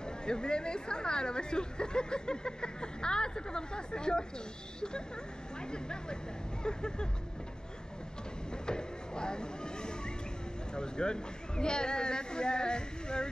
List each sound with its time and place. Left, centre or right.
0.0 s speech: left
8.6 s chop: left
10.7 s speech: left